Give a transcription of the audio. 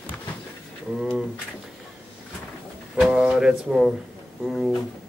Pa recimo,